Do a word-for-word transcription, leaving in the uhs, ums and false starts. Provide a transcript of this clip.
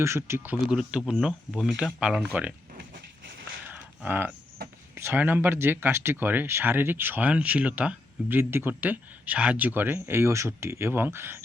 ওষুধটি খুবই গুরুত্বপূর্ণ ভূমিকা পালন করে। ছয় নম্বর যে কাজটি করে, শারীরিক সহনশীলতা বৃদ্ধি করতে সাহায্য করে এই ওষুধটি এবং।